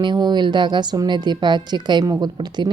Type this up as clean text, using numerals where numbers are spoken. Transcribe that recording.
ಹೂವು ಇಲ್ದಾಗ ಸುಮ್ಮನೆ ದೀಪ ಹಚ್ಚಿ ಕೈ ಮುಗಿದ್ಬಿಡ್ತೀನಿ.